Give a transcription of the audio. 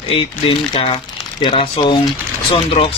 8 din ka pirasong Zonrox.